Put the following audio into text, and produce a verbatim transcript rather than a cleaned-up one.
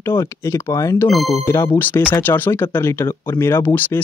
Torque, एक एक point दोनों को। मेरा बूट स्पेस है चार सौ इकहत्तर लीटर और मेरा बूट स्पेस।